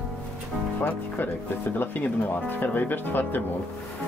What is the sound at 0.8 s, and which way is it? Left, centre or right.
Speech, left.